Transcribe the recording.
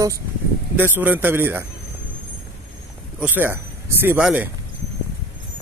De su rentabilidad. O sea, sí, vale.